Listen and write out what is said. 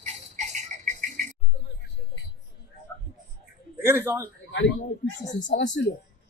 চালাচ্ছিল।